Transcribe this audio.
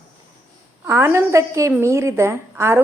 ಆನಂದಕ್ಕೆ ಮೀರಿದ.